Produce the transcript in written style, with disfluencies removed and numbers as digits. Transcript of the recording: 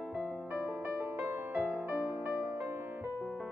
(no speech)